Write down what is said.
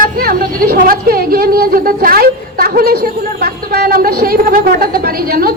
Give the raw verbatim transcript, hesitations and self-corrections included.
আছে, আমরা যদি সমাজকে এগিয়ে নিয়ে যেতে চাই, তাহলে সেগুলোর বাস্তবায়ন আমরা সেইভাবে ঘটাতে পারি যেন।